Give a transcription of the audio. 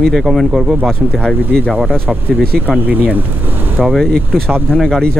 আমি রেকমেন্ড করবো বাসন্তী হাইওয়ে দিয়ে যাওয়াটা সবচেয়ে বেশি কনভিনিয়েন্ট। তবে একটু সাবধানে গাড়ি।